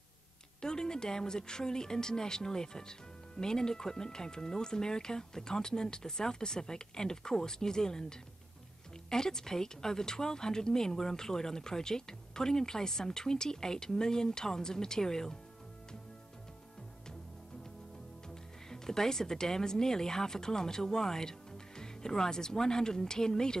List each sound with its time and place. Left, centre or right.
0.6 s speech: left
18.3 s speech: centre